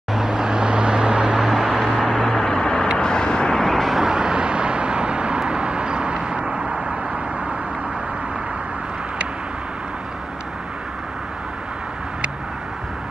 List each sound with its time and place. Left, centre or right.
0.1 s vehicle: centre
1.4 s vehicle: centre
2.0 s vehicle: centre
3.6 s vehicle: centre
4.0 s vehicle: centre